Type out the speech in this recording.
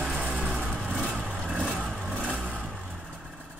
(no speech)